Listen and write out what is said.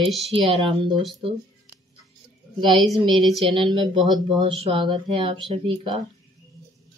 जय सिया राम दोस्तों। गाइस मेरे चैनल में बहुत बहुत स्वागत है आप सभी का।